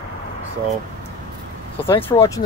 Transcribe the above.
So thanks for watching.